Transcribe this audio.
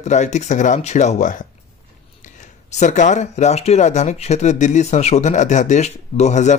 राजनीतिक संग्राम छिड़ा हुआ है। सरकार राष्ट्रीय राजधानी क्षेत्र दिल्ली संशोधन अध्यादेश 2000।